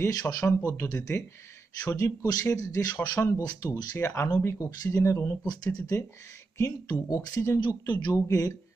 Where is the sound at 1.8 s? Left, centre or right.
Left.